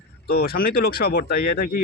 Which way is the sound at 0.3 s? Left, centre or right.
Left.